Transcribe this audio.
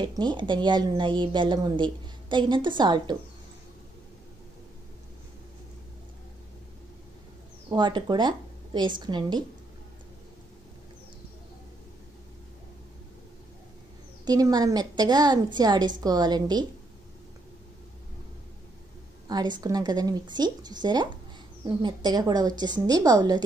చట్నీ, ధనియాలు ఉన్నాయి, బెల్లం ఉంది, తగినంత సాల్ట్, వాటర్ కూడా వేసుకునండి. దీన్ని మనం మెత్తగా మిక్సీ ఆడేసుకోవాలండి. ఆడేసుకున్నాం కదండి మిక్సీ, చూసారా మనకి మెత్తగా కూడా వచ్చేసింది. బౌల్లో.